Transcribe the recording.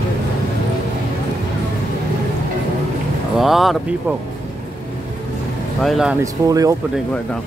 A lot of people. Thailand is fully opening right now.